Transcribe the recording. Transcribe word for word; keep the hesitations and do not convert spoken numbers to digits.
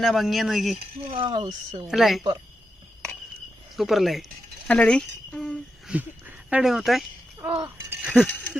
എന്നാ ഭംഗിയാന്ന് നോക്കി. അല്ലേ? സൂപ്പർ അല്ലേ? അല്ലേടി? അല്ലേടി മൊത്തേ?